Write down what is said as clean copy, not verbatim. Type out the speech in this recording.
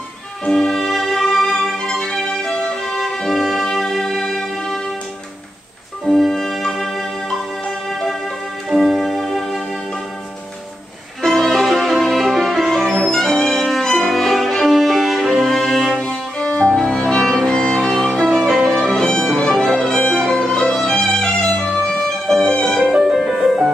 (no speech)